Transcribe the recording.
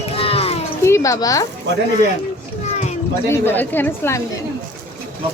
কি বাবা? কয়টা নেবেন? কয়টা নেবেন? এখানে স্লাইম নেই।